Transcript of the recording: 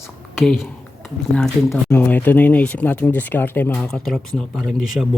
Okay, kabit natin to. No, ito na yung naisip natin diskarte mga katrops, no, para hindi siya.